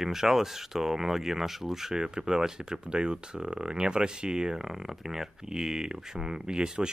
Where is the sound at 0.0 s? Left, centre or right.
Centre.